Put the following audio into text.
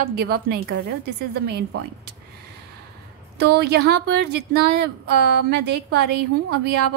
आप give up नहीं कर रहे हो। This is the main point. तो यहाँ पर जितना मैं देख पा रही हूँ अभी आप।